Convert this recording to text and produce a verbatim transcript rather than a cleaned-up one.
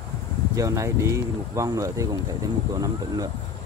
Chiều nay đi một vòng nữa thì cũng thấy thêm một tổ năm trứng nữa.